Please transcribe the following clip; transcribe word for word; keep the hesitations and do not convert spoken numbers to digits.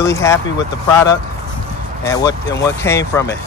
Really happy with the product and what and what came from it.